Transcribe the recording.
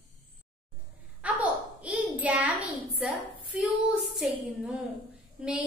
അപ്പോ ഈ gametes fuse ചെയ്യുന്നു.